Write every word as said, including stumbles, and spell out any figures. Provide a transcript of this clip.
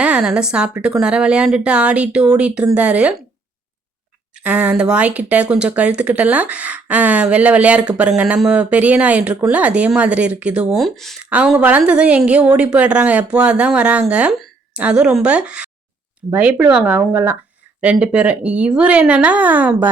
அதனால் சாப்பிட்டுட்டு கொஞ்ச நேரம் விளையாண்டுட்டு ஆடிட்டு ஓடிட்டு இருந்தார். அந்த வாய்க்கிட்ட கொஞ்சம் கழுத்துக்கிட்டலாம் வெள்ளை வெள்ளையாக இருக்குது பாருங்கள். நம்ம பெரிய நாய் இருக்கும்ல, அதே மாதிரி இருக்குது இதுவும். அவங்க வளர்ந்ததும் எங்கேயோ ஓடி போயிடுறாங்க, எப்போ தான் வராங்க. அதுவும் ரொம்ப பயப்படுவாங்க அவங்கெல்லாம் ரெண்டு பேரும். இவர் என்னன்னா.